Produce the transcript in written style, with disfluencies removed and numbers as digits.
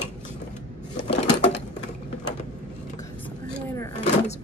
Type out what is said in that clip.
Because eyeliner I is